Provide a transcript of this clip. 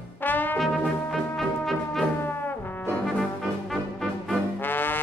(no speech)